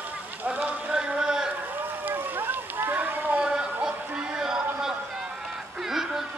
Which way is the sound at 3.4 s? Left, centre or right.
Centre.